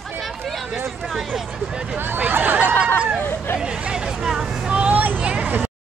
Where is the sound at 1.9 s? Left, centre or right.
Right.